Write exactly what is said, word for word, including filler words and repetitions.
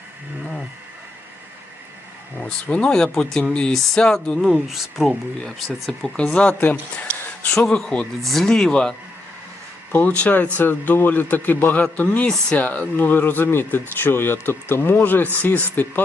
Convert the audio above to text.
Ну, ось воно, я потім і сяду, ну, спробую я все це показати. Що виходить? Зліва получається доволі таки багато місця, ну, ви розумієте, до чого я. Тобто може сісти.